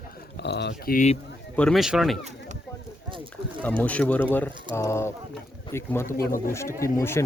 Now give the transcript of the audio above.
की परमेश्वराने मोशेबरोबर एक महत्त्वपूर्ण गोष्ट की मोशे.